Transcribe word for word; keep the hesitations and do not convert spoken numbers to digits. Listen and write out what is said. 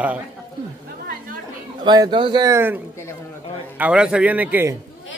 Vaya, entonces, ahora se viene ¿qué?